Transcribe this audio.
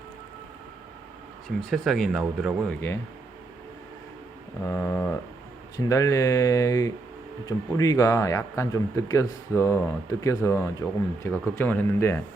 지금 새싹이 나오더라고요, 이게. 진달래 좀 뿌리가 약간 좀 뜯겨서 조금 제가 걱정을 했는데.